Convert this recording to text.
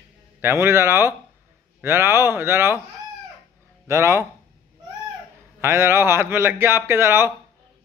तैमूर इधर आओ, इधर आओ, इधर आओ, इधर आओ, हाँ इधर आओ, हाथ में लग गया आपके, इधर आओ।